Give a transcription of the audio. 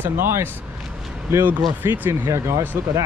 It's a nice little graffiti in here, guys. Look at that.